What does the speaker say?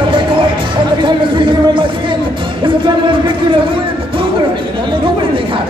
Breakaway, and the chemistry here in my skin is a better victory to win. Nobody happy.